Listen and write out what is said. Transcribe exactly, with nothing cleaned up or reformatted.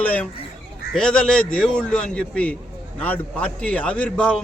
ఆలయం, పేదలే దేవుళ్ళు అని చెప్పి నాడు పార్టీ ఆవిర్భావం.